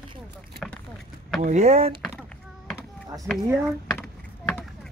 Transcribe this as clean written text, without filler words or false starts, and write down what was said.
Muy bien. Así guían.